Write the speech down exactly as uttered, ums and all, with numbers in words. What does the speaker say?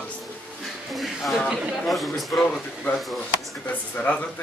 А, може да го изпробвате, когато искате да се зарадвате.